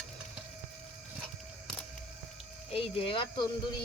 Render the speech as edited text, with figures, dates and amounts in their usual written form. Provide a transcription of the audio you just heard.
এই যে এবার তন্দুরি।